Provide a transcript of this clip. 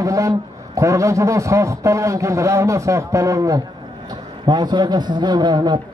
Bilan Qo'rg'onchidan Sohib polvon keldi. Rahmat Sohib polvonga. Mansur aka, sizga ham rahmat.